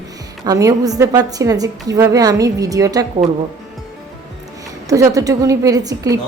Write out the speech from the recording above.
আমিও বুঝতে পারছি না যে কিভাবে আমি ভিডিওটা করব। তো যতটুকুনি পেরেছি ক্লিপ।